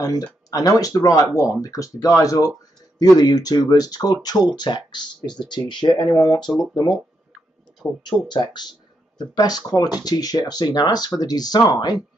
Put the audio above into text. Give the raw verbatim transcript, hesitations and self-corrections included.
And I know it's the right one because the guys are the other YouTubers. It's called Tultex is the t-shirt. Anyone want to look them up? It's called Tultex. The best quality t-shirt I've seen. Now, as for the design,